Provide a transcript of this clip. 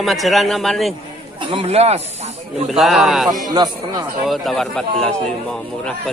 Majeran apa nih? 16. 16. Tawar 14 setengah. Oh, tawar 14,5, murah.